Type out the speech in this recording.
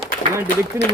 ఇలాంటి వ్యక్తిని.